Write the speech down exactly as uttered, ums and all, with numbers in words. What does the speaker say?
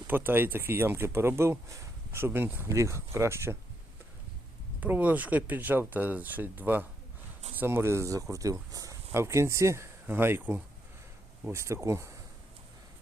Потай такі ямки поробив, щоб він ліг краще. Проволочкою піджав та ще й два саморізи закрутив. А в кінці гайку ось таку.